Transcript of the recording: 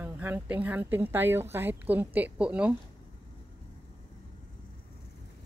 Hunting-hunting tayo kahit kunti po, no?